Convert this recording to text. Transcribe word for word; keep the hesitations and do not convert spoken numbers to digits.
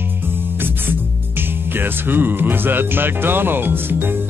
Guess who's at McDonald's?